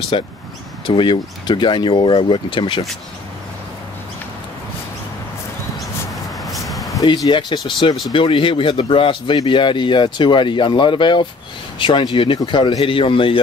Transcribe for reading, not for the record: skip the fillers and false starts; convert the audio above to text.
That to gain your working temperature. Easy access for serviceability here. We have the brass VB80 280 unloader valve straight into your nickel coated head here on the